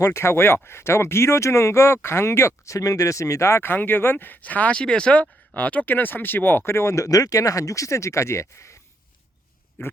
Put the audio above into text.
그렇게 하고요. 자, 그러면 비료 주는 거 간격 설명드렸습니다. 간격은 40에서 좁게는 35, 그리고 넓게는 한 60cm까지.